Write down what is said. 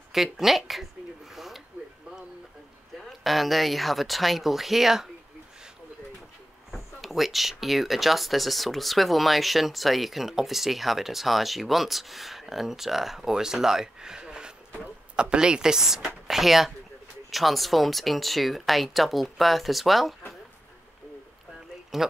Good nick. And there you have a table here, which you adjust. There's a sort of swivel motion, so you can obviously have it as high as you want and or as low. I believe this here transforms into a double berth as well.